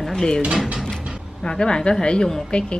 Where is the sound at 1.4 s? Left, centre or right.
Centre.